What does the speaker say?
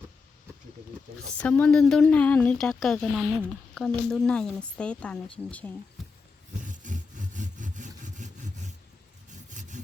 Sao muốn đun đun na nữa ra cơ cái này nữa, con đun đun na gì nó sẽ tàn nó chính chính.